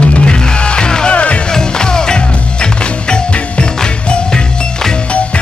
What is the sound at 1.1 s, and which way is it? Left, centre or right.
Music, left.